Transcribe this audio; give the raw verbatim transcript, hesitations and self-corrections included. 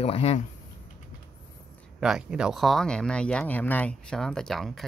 Các bạn ha. Rồi cái độ khó ngày hôm nay, giá ngày hôm nay, sau đó ta chọn.